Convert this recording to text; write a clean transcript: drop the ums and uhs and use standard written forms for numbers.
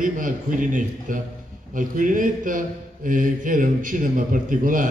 Prima al Quirinetta, che era un cinema particolare.